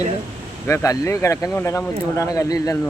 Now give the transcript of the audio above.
ഇപ്പോൾ കല്ല് കിടക്കുന്നതുകൊണ്ടെല്ലാം ബുദ്ധിമുട്ടാണ്, കല്ലില്ലെന്ന്.